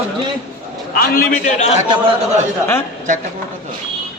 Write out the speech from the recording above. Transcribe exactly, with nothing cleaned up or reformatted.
Unlimited. চারটা পরোটা তো? হ্যাঁ। চারটা পরোটা তো।